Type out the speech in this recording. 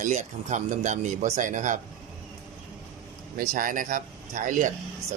เลือดคำๆดำๆนี่บ่ใส่นะครับ ไม่ใช้นะครับ ใช้เลือด